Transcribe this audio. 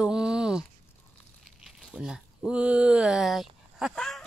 ง พุ้นน่ะ เอ้ย